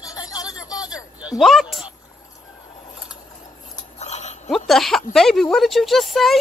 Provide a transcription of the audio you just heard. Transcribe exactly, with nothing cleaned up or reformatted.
And out of your mother. What? What the hell? Baby, what did you just say?